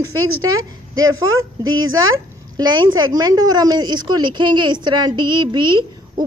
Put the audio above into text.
Fixed है, therefore these are line segment. और हम इसको लिखेंगे इस तरह DB।